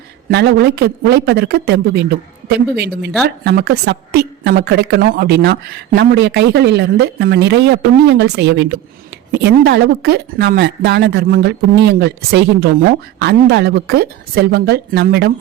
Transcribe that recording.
நல்லா உழைப்பதற்கு தெம்பு வேண்டும். தெம்பு வேண்டும் என்றால் நமக்கு சக்தி நமக்கு கிடைக்கணும் அப்படின்னா நம்முடைய கைகளிலிருந்து நம்ம நிறைய புண்ணியங்கள் செய்ய வேண்டும். எந்த அளவுக்கு நாம தான தர்மங்கள் புண்ணியங்கள் செய்கின்றோமோ அந்த அளவுக்கு செல்வங்கள் நம்மிடம்.